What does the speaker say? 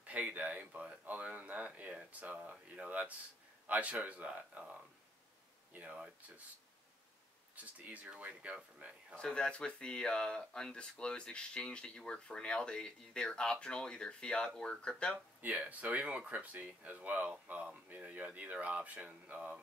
Payday, but other than that, yeah, it's you know, I chose that. You know, it just the easier way to go for me. So that's with the undisclosed exchange that you work for now. They're optional, either fiat or crypto? Yeah, so even with Cryptsy as well, you know, you had either option.